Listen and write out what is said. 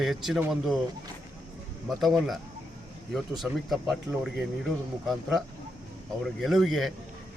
ಹೆಚ್ಚಿನ ಒಂದು ಮತವನ್ನು ಇವತ್ತು ಸಂಯುಕ್ತ ಪಾಟೀಲ್ ಅವರಿಗೆ ನೀಡೋದ್ರ ಮುಖಾಂತರ ಅವರ ಗೆಲುವಿಗೆ.